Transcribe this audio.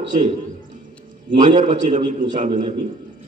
बच्चे, माइनर बच्चे, जब ये पूछा मैंने अभी।